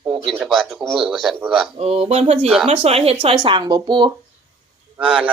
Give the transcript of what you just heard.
ปู่บิณฑบาตอยู่คู่มื้อว่าซั่นเพิ่นว่า โอ้ เพิ่นสิอยากมาซอยเฮ็ดซอยสร้างบ่ปู่ นั่